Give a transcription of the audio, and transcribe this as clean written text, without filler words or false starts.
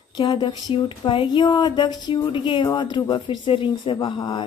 क्या दक्षी उठ पाएगी? और दक्षी उठ गए और ध्रुवा फिर से रिंग से बाहर।